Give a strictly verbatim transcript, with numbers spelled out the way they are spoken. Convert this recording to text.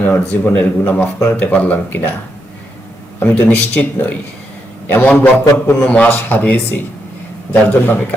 আমার জীবনের গুনাহ মাফ করাতে পারলাম কিনা আমি তো নিশ্চিত নই। এমন বরকতপূর্ণ মাস হারিয়েছি যার জন্য আমি।